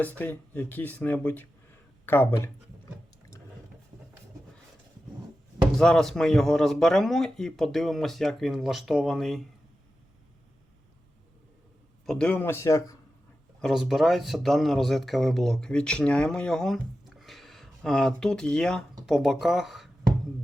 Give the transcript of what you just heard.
Якийсь небудь кабель. Зараз ми його розберемо і подивимось, як він влаштований. Подивимось, як розбирається даний розетковий блок. Відчиняємо його. Тут є по боках.